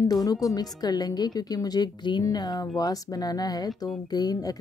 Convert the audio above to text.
इन दोनों को मिक्स कर लेंगे क्योंकि मुझे ग्रीन वास बनाना है, तो ग्रीन।